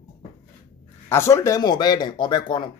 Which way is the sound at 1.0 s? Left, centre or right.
Centre.